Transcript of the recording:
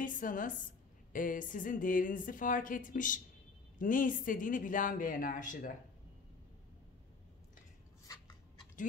Sizin değerinizi fark etmiş, ne istediğini bilen bir enerjide.